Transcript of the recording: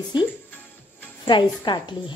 सी fries काट ली है।